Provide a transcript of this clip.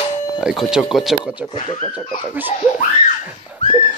はい、こちょこちょこちょこちょこちょこちょこちょ。